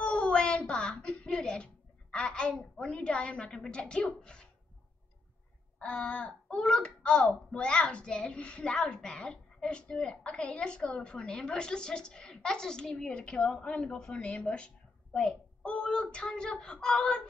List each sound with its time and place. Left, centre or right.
0.0 s a sound: centre
2.9 s speech: centre
5.8 s speech: centre